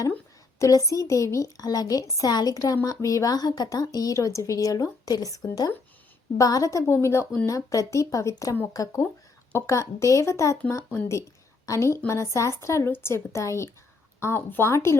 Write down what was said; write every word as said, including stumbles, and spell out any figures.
తులసీదేవి అలాగే శాలిగ్రామ వివాహ కథ ఈరోజు వీడియోలో తెలుసుకుందాం. భారత భూమిలో ఉన్న ప్రతి పవిత్ర మొక్కకు ఒక దేవతాత్మ ఉంది అని మన శాస్త్రాలు చెబుతాయి. ఆ వాటిలో.